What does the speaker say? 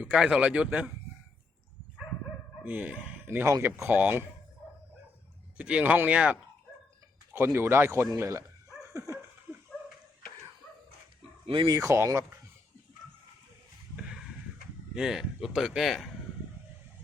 อยู่ใกล้สรยุทธ์นะ นี่อันนี้ห้องเก็บของ ที่จริงห้องเนี้ย คนอยู่ได้คนเลยแหละ ไม่มีของหรอก นี่ดูตึกเนี่ย